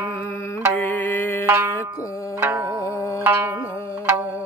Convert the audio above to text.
でこの。